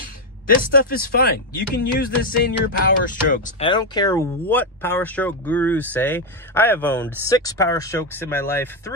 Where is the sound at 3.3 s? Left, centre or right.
Left.